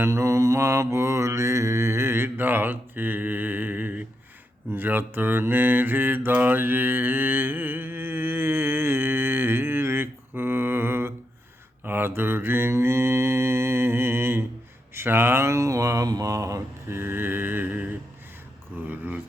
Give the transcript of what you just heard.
মা বলে ডাকে, যতনে হৃদয়ে রেখো আদরিণী শ্যামা মাকে। গুরু।